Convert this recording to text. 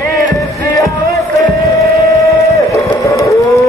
幸せ。